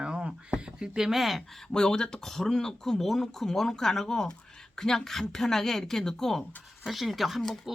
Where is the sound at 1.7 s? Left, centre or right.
Centre.